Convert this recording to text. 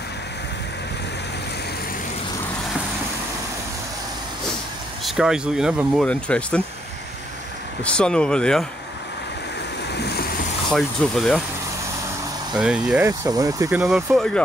Sky's looking ever more interesting. The sun over there, clouds over there. And yes, I want to take another photograph.